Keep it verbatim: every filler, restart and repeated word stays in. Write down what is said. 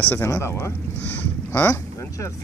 Să vină. Dau, a? Ha? Încerc.